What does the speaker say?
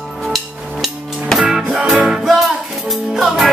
I look back, I'm